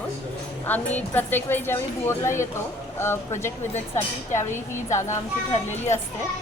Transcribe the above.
आम्ही प्रत्येक वेळी ज्यावेळी भोरला येतो प्रोजेक्ट विजिटसाठी, त्यावेळी ही जागा आमची ठरलेली असते.